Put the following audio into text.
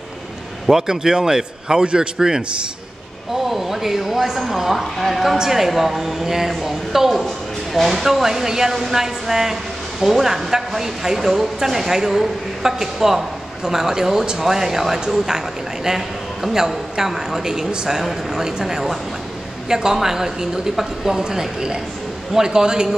Welcome to Yellowknife. How was your experience? 哦，我哋好開心嗬！今次嚟黃刀啊，呢個 Yellowknife 咧，好難得可以睇到，真係睇到北極光，同埋我哋好好彩啊，有阿 Jo 帶我哋嚟咧，咁又加埋我哋影相，同埋我哋真係好幸運。因為嗰晚我哋見到啲北極光真係幾靚，咁我哋個個都影到。